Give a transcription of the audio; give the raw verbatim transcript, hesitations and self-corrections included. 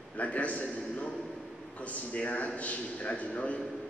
La grazia di non considerarci tra di noi.